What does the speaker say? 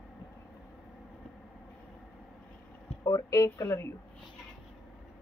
और एक colour you.